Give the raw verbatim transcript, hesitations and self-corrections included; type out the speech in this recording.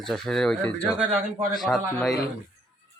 যশোরের ঐতিহ্য সাত মাইল।